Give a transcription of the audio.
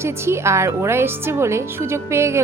এসেছি আর ওরা এসছে বলে সুযোগ পেয়ে গেলাম।